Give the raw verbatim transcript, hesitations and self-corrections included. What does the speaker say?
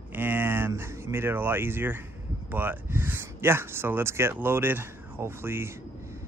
and he made it a lot easier. But yeah, so let's get loaded. Hopefully.